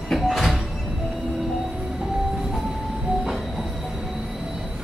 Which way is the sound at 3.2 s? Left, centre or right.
Centre.